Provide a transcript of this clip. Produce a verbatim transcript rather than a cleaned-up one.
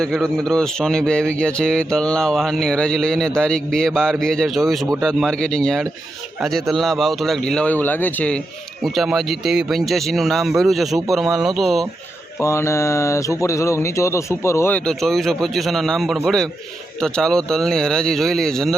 ખેડૂત મિત્રો, સોનીભાઈ આવી ગયા છે તલના વાહનની હરાજી લઈને. તારીખ બે બાર બે હજાર ચોવીસ, બોટાદ માર્કેટિંગ યાર્ડ. આજે તલના ભાવ થોડાક ઢીલા હોય એવું લાગે છે. ઊંચામાં હજી તેવી પંચ્યાસીનું નામ પડ્યું છે. સુપર માલ નહોતો, પણ સુપરથી થોડોક નીચો હતો. સુપર હોય તો ચોવીસો પચીસોના નામ પણ પડે. તો ચાલો, તલની હરાજી જોઈ લઈએ. જનરલ.